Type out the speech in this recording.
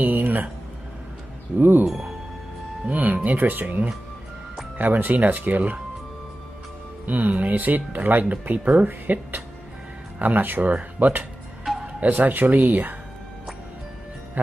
Ooh. Interesting. Haven't seen that skill. Is it like the paper hit? I'm not sure, but let's actually